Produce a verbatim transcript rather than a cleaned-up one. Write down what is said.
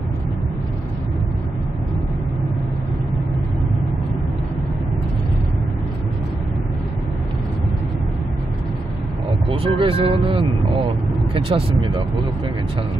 어, 고속에서는 어, 괜찮습니다. 고속주행 괜찮은데.